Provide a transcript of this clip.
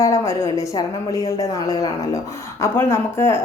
വരുമല്ലേ, ശരണം വിളികളുടെ നാളുകളാണല്ലോ. അപ്പോൾ നമുക്ക്